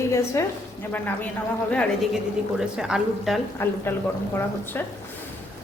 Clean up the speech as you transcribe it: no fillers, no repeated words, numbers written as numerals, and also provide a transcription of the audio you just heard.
ঠিক আছে, এবার নামিয়ে নেওয়া হবে। আর এদিকে দিদি করেছে আলুর ডাল, আলুর ডাল গরম করা হচ্ছে।